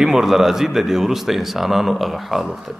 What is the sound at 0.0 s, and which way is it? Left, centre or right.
A man's voice, centre.